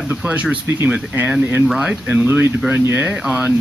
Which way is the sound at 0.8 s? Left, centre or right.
Centre.